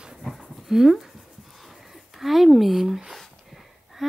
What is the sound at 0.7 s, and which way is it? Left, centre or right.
Speech, centre.